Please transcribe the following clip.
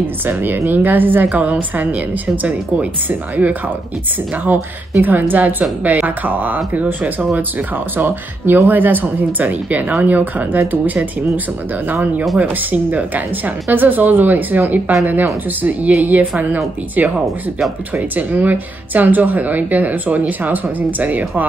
一直整理，你应该是在高中3年先整理过一次嘛，月考一次，然后你可能在准备大考啊，比如说学测或者指考的时候，你又会再重新整理一遍，然后你有可能再读一些题目什么的，然后你又会有新的感想。那这时候如果你是用一般的那种就是一页一页翻的那种笔记的话，我是比较不推荐，因为这样就很容易变成说你想要重新整理的话，